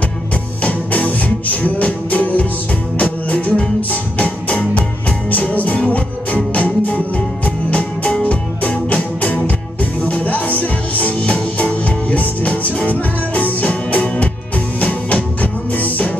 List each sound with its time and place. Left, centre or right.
0.6 s music: left